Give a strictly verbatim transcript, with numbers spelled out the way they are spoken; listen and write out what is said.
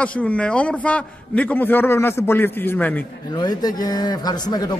Όμορφα. Νίκο μου, θεωρούμε να είστε πολύ ευτυχισμένοι. Εννοείται και ευχαριστούμε και τον